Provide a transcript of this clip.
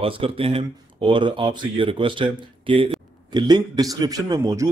आगाज़ करते हैं और आपसे ये रिक्वेस्ट है कि लिंक डिस्क्रिप्शन में मौजूद।